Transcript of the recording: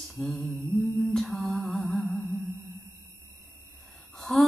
心肠。